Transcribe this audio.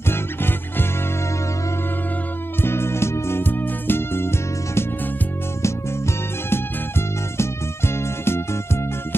(no speech)